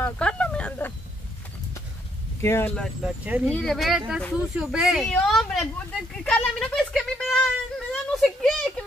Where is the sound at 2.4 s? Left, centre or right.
Left.